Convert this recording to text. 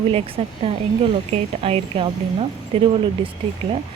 கோவில் எக்ஸாக்டாக எங்கே லொக்கேட் ஆகிருக்கு அப்படின்னா திருவள்ளூர் டிஸ்ட்ரிக்டில்.